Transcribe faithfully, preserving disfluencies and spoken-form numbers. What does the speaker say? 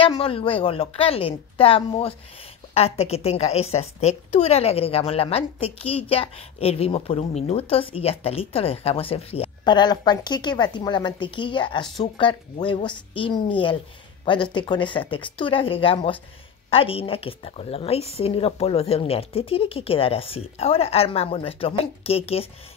Luego lo calentamos hasta que tenga esa textura, le agregamos la mantequilla, hervimos por un minuto y ya está listo, lo dejamos enfriar. Para los panqueques batimos la mantequilla, azúcar, huevos y miel. Cuando esté con esa textura agregamos harina que está con la maicena y los polvos de hornear. Te tiene que quedar así. Ahora armamos nuestros panqueques.